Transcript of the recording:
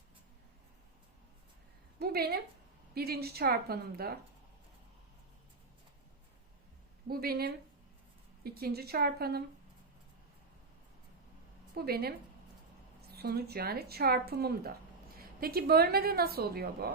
Bu benim birinci çarpanımda. Bu benim ikinci çarpanım. Bu benim sonuç, yani çarpımım da. Peki bölmede nasıl oluyor bu?